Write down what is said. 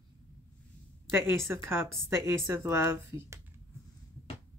The Ace of Cups, the Ace of Love.